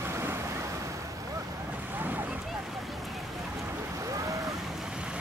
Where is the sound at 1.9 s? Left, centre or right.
Right.